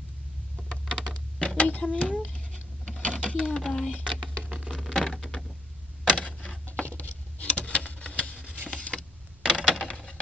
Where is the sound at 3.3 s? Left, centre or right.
Centre.